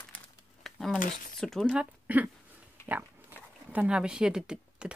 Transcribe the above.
Wenn man nichts zu tun hat. Ja, dann habe ich hier das.